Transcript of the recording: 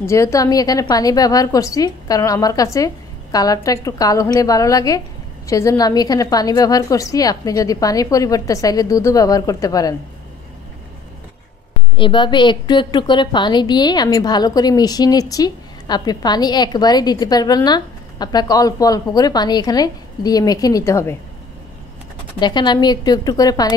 যেহেতু আমি এখানে পানি ব্যবহার করছি, কারণ আমার কাছে কালারটা একটু কালো হলে ভালো লাগে, সেজন্য আমি এখানে পানি ব্যবহার করছি। আপনি যদি পানির পরিবর্তে চাইলে দুধও ব্যবহার করতে পারেন। এভাবে একটু একটু করে পানি দিয়ে আমি ভালো করে মিশিয়ে নিচ্ছি। আপনি পানি একবারে দিতে পারবেন না, আপনাকে অল্প অল্প করে পানি এখানে দিয়ে মেখে নিতে হবে। দেখেন আমি একটু একটু করে পানি